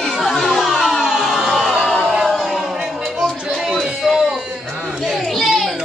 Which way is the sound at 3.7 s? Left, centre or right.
Centre.